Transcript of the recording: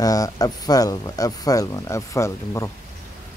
Eiffel Eiffel បាទ Eiffel ចម្រុះ។